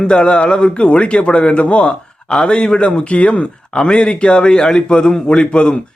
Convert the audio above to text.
அளவிற்கு ஒழிக்கப்பட வேண்டுமோ அதைவிட முக்கியம் அமெரிக்காவை அழிப்பதும் ஒழிப்பதும்.